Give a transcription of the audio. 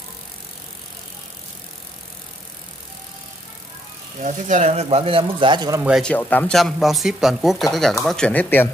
Thì chiếc xe này được bán bên em mức giá chỉ có là 10.800.000, bao ship toàn quốc cho tất cả các bác chuyển hết tiền.